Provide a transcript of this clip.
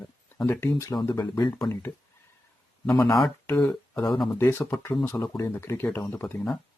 அந்த டீம்ஸில் வந்து பில்ட் பண்ணிட்டு நம்ம நாட்டு, அதாவது நம்ம தேசப்பற்றுன்னு சொல்லக்கூடிய இந்த கிரிக்கெட்டை வந்து பார்த்திங்கன்னா.